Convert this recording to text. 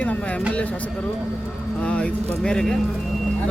ನಮ್ಮ MLA ಶಾಸಕರು ಇದು ಮೇರೆಗೆ.